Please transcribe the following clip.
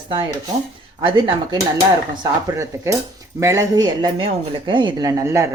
தான் இருக்கும். அது நமக்கு நல்லா இருக்கும் சாப்பிட்றதுக்கு. மிளகு எல்லாமே உங்களுக்கு இதில் நல்லா.